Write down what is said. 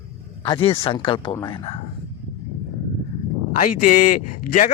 అదే సంకల్పం నాయన. అయితే.